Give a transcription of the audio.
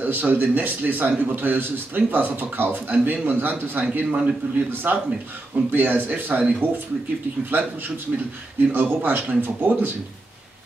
Soll denn Nestlé sein überteuertes Trinkwasser verkaufen? An wen Monsanto sein genmanipuliertes Saatmittel und BASF seine hochgiftigen Pflanzenschutzmittel, die in Europa streng verboten sind?